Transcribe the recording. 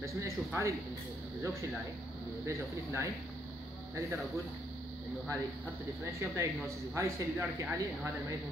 بس من أشوف هذه ال resorption line، ال basophilic line، أقدر أقول انه هذه أعطي differential diagnosis، وهاي ال cellularity عالية، انه هذا المريض.